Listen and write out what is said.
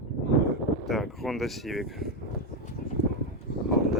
Так, Honda Civic. Honda.